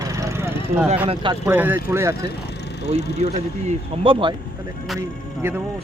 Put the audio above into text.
এখন কাজ করে চলে যাচ্ছে, তো ওই ভিডিওটা যদি সম্ভব হয় তাহলে একটুখানি দিয়ে দেবো।